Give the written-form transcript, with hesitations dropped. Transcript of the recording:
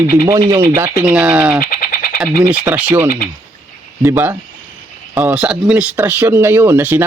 Demonyong dating administrasyon, 'di ba? Oh, sa administrasyon ngayon na